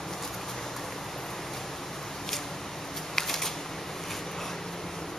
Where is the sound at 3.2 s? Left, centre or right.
Centre.